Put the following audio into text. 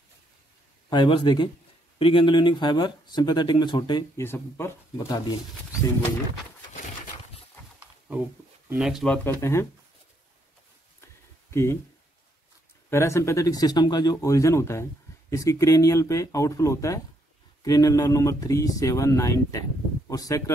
Fibres देखें, pre ganglionic fibre sympathetic में छोटे, ये सब ऊपर बता दिए, सेम वही है। अब नेक्स्ट बात करते हैं कि पैरासिम्पैथेटिक सिस्टम का जो ओरिजिन होता है, इसकी क्रेनियल पे आउटफ्लो होता है, cranial nerve number 3, 7, 9, 10 और सेक्रल।